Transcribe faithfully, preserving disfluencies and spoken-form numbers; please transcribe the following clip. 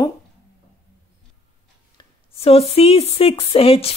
So C six H.